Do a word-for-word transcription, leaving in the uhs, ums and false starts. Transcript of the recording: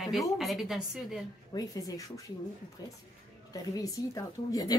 Elle habite, elle habite dans le sud, elle. Oui, il faisait chaud chez nous, ou presque. Je suis arrivée ici tantôt, il y a des